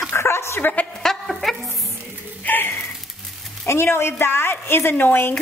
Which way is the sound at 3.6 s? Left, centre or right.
Left.